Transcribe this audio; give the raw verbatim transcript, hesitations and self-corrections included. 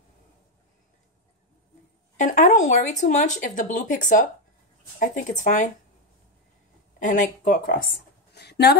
And I don't worry too much if the blue picks up. I think it's fine. And I go across. Now